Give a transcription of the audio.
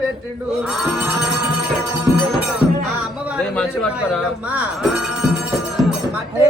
పెట్టిండు. ఆ అమ్మవారి మంచి పట్టుకోరా. ఎల్లమ్మ. మట్టి.